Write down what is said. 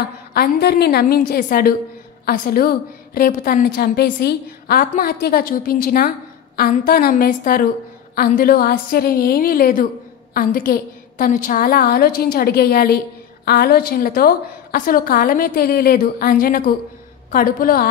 అందరినీ నమ్మించేశాడు. అసలు రేపు తనని చంపేసి ఆత్మహత్యగా చూపించినా అంతా నమ్మేస్తారు. అందులో ఆశ్చర్యం ఏమీ లేదు. అందుకే తను చాలా ఆలోచించి అడిగేయాలి. ఆలోచనలతో అసలు కాలమే తెలియలేదు అంజనకు. కడుపులో.